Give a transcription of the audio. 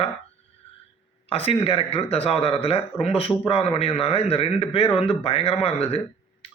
Asin character தசாவதாரத்தில் ரொம்ப சூப்பராக வந்து பண்ணியிருந்தாங்க. இந்த ரெண்டு பேர் வந்து பயங்கரமாக இருந்தது.